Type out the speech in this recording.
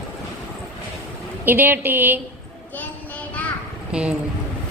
ఇదేంటి? జల్లెడ.